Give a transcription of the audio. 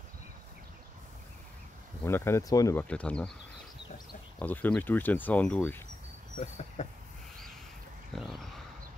Wir wollen da keine Zäune überklettern, ne? Also filme ich durch den Zaun durch. Ja.